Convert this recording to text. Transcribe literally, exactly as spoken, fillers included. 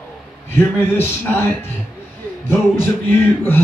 Hear me this night. Those of you.